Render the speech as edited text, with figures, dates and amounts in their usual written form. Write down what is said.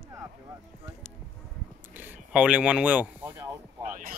Hole in one wheel.